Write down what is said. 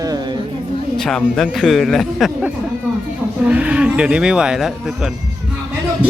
ฉ่ำทั้งคืนเลย เดี๋ยวนี้ไม่ไหวแล้วทุกคน